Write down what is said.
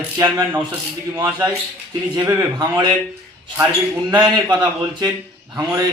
Chairman Naushad Siddiqui মহাশয় তিনি যেভাবে ভাঙড়ের সার্বিক উন্নয়নের কথা বলছেন, ভাঙড়ের।